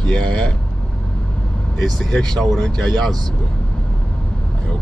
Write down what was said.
Que é esse restaurante aí azul. Aí é o